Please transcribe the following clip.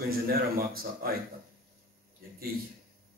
Інженера Макса Айта, який